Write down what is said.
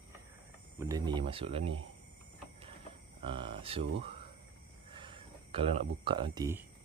Benda ni masuklah ni. So kalau nak buka nanti.